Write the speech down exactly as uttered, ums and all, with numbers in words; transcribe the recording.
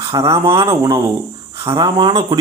ஹராமான உணவு, ஹராமான குடி.